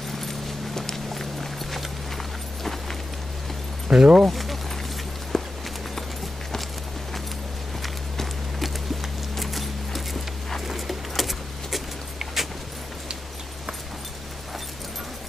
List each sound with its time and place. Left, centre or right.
0.2 s clip-clop: centre
2.6 s vehicle: centre
3.9 s speech: right
4.3 s a sound: centre
5.3 s walk: centre
7.8 s walk: centre
9.4 s a sound: centre
10.7 s keys jangling: centre